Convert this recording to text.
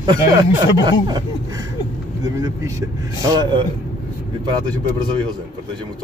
Daj mu sebou. Kdo mi to píše? Hele, vypadá to, že bude brzo vyhozen, protože mu to